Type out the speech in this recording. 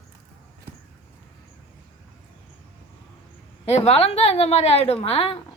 ஏ வளர்ந்தா இந்த மாதிரி ஆகிடுமா?